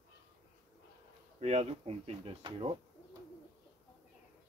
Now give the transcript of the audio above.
Îi aduc un pic de sirop.